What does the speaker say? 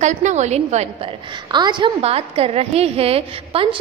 Kalpana all in one पर। आज हम बात कर रहे हैं पंच।